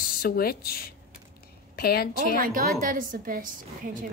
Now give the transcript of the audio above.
Switch. Pancham. Oh my god, that is the best Pancham.